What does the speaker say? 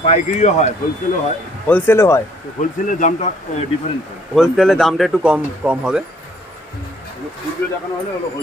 পাইকারিও হয়, হোলসেলও হয়। হোলসেলও হয়। হোলসেলের দামটা ডিফারেন্ট হয়। হোলসেলের দামটা একটু কম কম হবে। খুচরো দেখানো হলে হলো।